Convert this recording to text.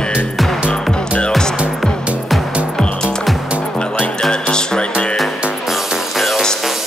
I like that just right there.